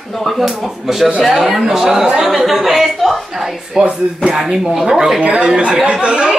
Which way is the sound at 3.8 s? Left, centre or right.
Right.